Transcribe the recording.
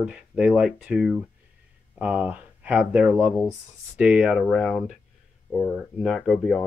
They like to have their levels stay at around or not go beyond.